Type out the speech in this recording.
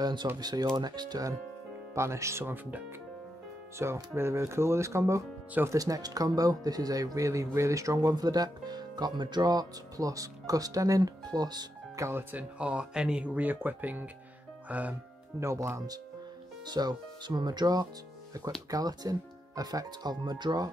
So obviously your next turn, banish someone from deck. So really, really cool with this combo. So for this next combo, this is a really, really strong one for the deck. Got Medraut plus Custennin plus Gallatin, or any re-equipping Noble Arms. So summon Medraut, equip Gallatin, effect of Medraut.